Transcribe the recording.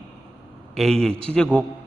AH제곱.